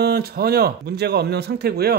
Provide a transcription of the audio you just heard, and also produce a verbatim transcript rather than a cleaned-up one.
전혀 문제가 없는 상태고요.